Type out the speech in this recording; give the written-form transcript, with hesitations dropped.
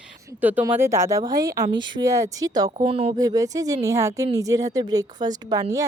তো তোমাদের দাদাভাই, আমি শুয়ে আছি, তখন ও ভেবেছে যে নেহাকে নিজের হাতে ব্রেকফাস্ট বানিয়ে।